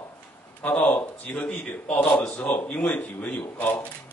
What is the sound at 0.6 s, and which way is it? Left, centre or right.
A man's voice, left.